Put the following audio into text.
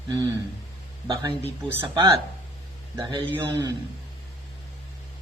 Baka hindi po sapat dahil yung